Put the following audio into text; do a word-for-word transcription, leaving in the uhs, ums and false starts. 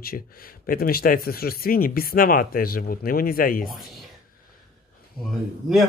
Поэтому считается, что свиньи бесноватое животное, его нельзя есть. Ой. Ой, мне.